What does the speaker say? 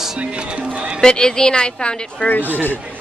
But Izzy and I found it first.